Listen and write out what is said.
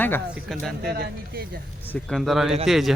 नाही का? सिकंदर आणि तेजा. सिकंदर आणि तेजा.